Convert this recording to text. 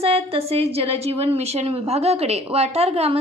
तसेच जलजीवन मिशन विभागाकडे वाठार ग्राम.